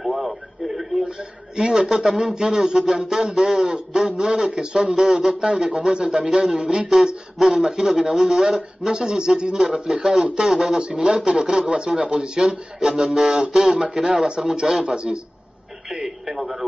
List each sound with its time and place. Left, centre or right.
0.0 s radio: centre
1.6 s speech: right
7.0 s speech: right
16.3 s radio: centre